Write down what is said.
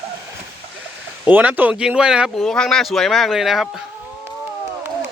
โอ้น้ำตกจริงด้วยนะครับโอ้ข้างหน้าสวยมากเลยนะครับ